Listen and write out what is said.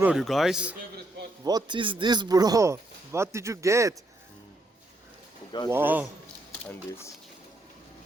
Are you guys? What is this, bro? What did you get? We got this and this.